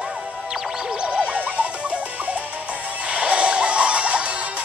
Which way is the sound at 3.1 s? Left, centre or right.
Right.